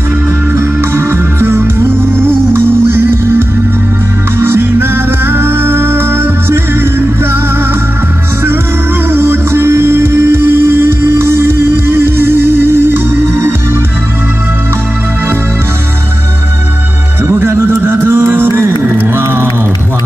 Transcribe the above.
Kan ku temui sinaran cinta suci. Tepukan untuk Datuk. Wow.